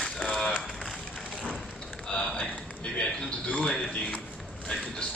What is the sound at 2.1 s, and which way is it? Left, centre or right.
A man's voice, centre.